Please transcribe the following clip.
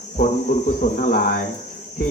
ผลบุญกุศลทั้งหลายที่